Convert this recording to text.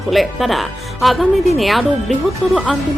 হলে তারা আগামী দিনে আরও বৃহত্তর আন্দোলন।